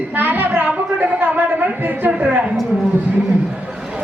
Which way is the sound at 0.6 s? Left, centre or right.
Right.